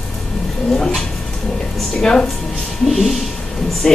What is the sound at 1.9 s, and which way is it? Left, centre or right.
Speech, centre.